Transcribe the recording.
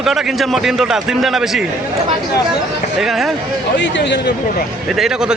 কটা কিনছেন মোট ইন টোটাল? তিনটা না বেশি এখানে? হ্যাঁ, এটা কত?